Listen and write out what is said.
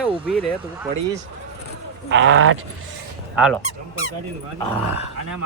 ઊભી રે, તું પડીશ. 8. હાલો.